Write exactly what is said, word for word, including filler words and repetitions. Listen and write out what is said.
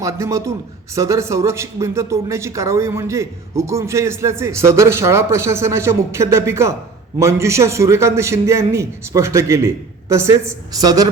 माध्यमातून सदर संरक्षक भिंत तोडण्याची कारवाई म्हणजे हुकुमशाही असल्याचे सदर शाळा प्रशासनाच्या मुख्याध्यापिका मंजुषा सूर्यकांत शिंदे यांनी स्पष्ट केले. तसेच सदर.